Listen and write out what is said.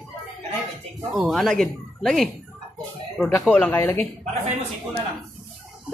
Kanay 25. Oh, ana gid. Lagi. Pero dako lang kay lagi. Para sa imo 5 na lang.